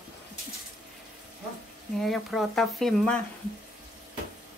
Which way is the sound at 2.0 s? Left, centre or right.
Centre.